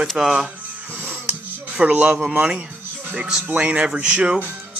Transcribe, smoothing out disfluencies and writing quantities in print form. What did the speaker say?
With For the Love of Money, they explain every shoe.